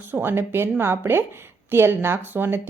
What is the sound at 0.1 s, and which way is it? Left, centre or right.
A woman's voice, right.